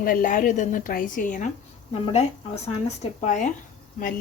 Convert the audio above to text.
നിങ്ങളെല്ലാവരും ഇതൊന്ന് ട്രൈ ചെയ്യണം. നമ്മുടെ അവസാന സ്റ്റെപ്പായ മല്ലി.